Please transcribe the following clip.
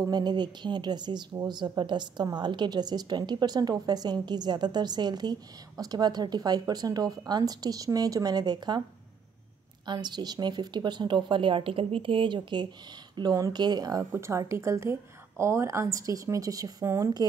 मैंने देखे हैं ड्रेसेस, वो ज़बरदस्त कमाल के ड्रेसेस। 20% ऑफ वैसे इनकी ज़्यादातर सेल थी। उसके बाद 35% ऑफ अनस्टिच में जो मैंने देखा, अनस्टिच में 50% ऑफ वाले आर्टिकल भी थे जो कि लोन के कुछ आर्टिकल थे। और अनस्टिच में जो शिफॉन के।